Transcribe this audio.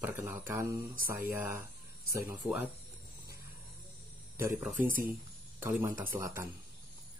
Perkenalkan, saya Zainal Fuad dari Provinsi Kalimantan Selatan.